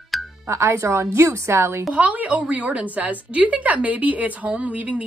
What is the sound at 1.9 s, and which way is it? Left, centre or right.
A woman's voice, right.